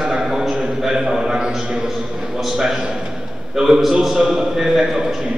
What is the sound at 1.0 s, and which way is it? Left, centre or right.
A man's voice, centre.